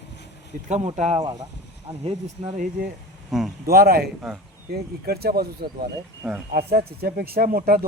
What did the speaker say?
इतका मोठा हा वाडा. आणि हे दिसणारं हे जे द्वार आहे, हे इकडच्या बाजूचं द्वार आहे. असा त्याच्यापेक्षा मोठा.